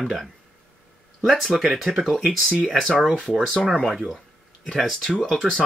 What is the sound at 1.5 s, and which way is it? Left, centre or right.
Speech, centre.